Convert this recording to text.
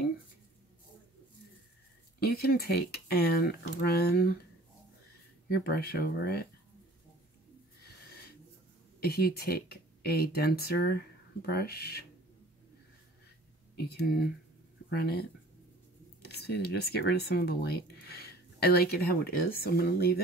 You can take and run your brush over it. If you take a denser brush, you can run it. Just get rid of some of the white. I like it how it is, so I'm going to leave it.